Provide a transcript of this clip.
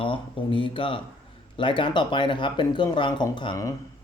องค์นี้ก็ รายการต่อไปนะครับ เป็นเครื่องรางของขลัง